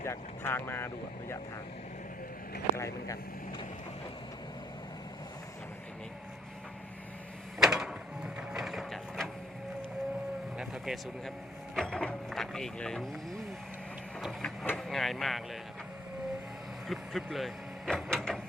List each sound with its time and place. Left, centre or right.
0.0 s speech: left
2.7 s speech: left
7.6 s printer: centre
10.6 s vehicle: centre
11.7 s a sound: centre
14.2 s printer: centre
14.8 s speech: centre
16.9 s speech: centre